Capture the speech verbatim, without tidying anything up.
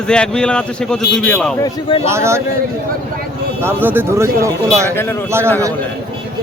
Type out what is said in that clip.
যে এক বিঘা লাগাচ্ছে সে করছে দুই বিঘা লাগাবো। লাগাক, তার যদি ধরে কোনো কোলায় লাগাবে।